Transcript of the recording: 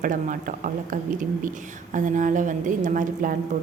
மாட்டோம் அவ்வளோக்கா விரும்பி. அதனால் வந்து இந்த மாதிரி பிளான் போட்டு.